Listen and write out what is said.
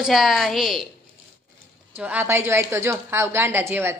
હે જો આ ભાઈ જો આજ તો જો હાવ ગાંડા જેવા.